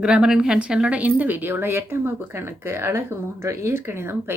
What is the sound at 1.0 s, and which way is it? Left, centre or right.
Speech, right.